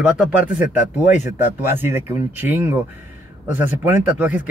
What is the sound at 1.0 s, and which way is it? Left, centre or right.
Speech, left.